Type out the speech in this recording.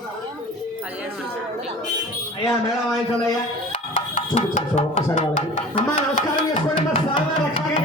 కళ్యాణం అంట. అయ్యా మేడం వాయించండి అయ్యా. చూపించండి సార్ ఒక్కసారి వాళ్ళకి. అమ్మా నమస్కారం చేసుకోండి. మా స్వామి రక్షణ.